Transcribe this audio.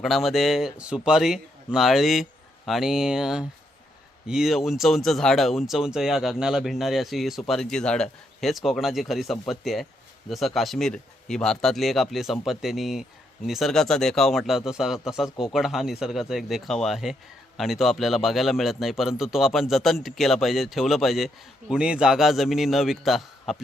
कोकणामध्ये सुपारी, नारळी आणि ही उंच उंच झाडं, उंच उंच या गगनाला भिडणारी अशी ही सुपारीची झाडं, हेच कोकणाची खरी संपत्ती आहे. जसं काश्मीर ही भारतातली एक आपली संपत्ती आणि निसर्गाचा देखावा म्हटला तसाच कोकण हा निसर्गाचा एक देखावा आहे आणि तो आपल्याला बघायला मिळत नाही, परंतु तो आपण जतन केला पाहिजे, ठेवलं पाहिजे. कुणी जागा जमिनी न विकता आपल्या.